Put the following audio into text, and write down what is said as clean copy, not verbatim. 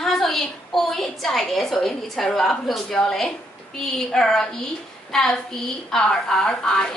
ဒါဆိုရင်ပို၍ကြိုက်တယ်ဆိုရင်ဒီချာတို့ကဘယ်လိုပြောလဲ P R E F E R R I